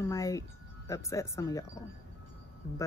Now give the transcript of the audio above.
Might upset some of y'all, but.